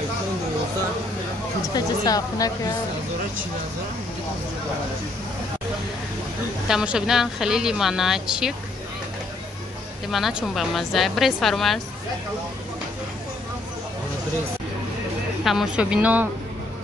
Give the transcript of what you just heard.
Чиқаҷа сафнака. Тамошобинон, хеле лимонадчик. Лимонад чун бамаза. Брес фармарс. Тамошобино.